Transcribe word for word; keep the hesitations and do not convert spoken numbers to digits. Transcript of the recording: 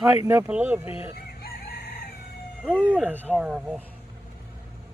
Tighten up a little bit. Ooh, that's horrible.